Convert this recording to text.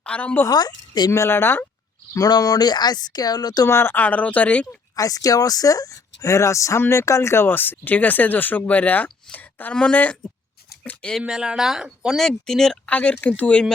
আরম্ভ হয় এই মেলাটা। মোটামুটি আজকে হলো তোমার 18 তারিখ, আজকেও আছে, এরা সামনে কালকেও আছে, ঠিক আছে দর্শক ভাইরা। তার মানে এই মেলাটা অনেক দিনের আগের কিন্তু এই।